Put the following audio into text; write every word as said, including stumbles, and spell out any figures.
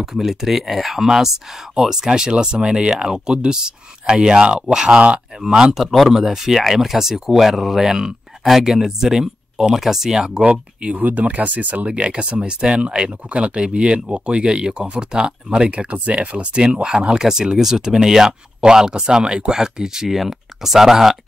Military ee Xamaas oo iskaashi la sameynaya Alqudus ayaa waxaa maanta dhowr madaafiic ay markaasi ku weerareen aagga Netzarim, oo markaasi ah goob Yuhuudda markaasi saldhig ay ka samaysteen, ayna ku kala qaybiyeen waqooyiga iyo koonfurta marinka Gaza ee Falastiin. Waxaana halkaasi laga soo tabinayaa oo Alqasaam ay ku xaqiijiyeen khasaaraha.